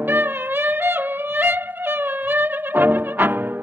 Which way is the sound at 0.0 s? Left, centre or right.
Right.